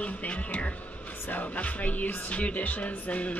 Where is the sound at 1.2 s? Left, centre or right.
Left.